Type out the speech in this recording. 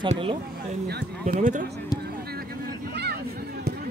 ¿El reloj? ¿El cronómetro?